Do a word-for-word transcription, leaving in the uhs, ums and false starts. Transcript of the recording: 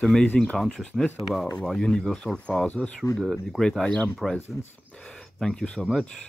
Amazing consciousness of our, of our Universal Father through the, the great I Am presence. Thank you so much.